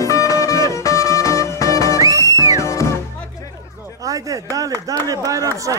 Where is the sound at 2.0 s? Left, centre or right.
Right.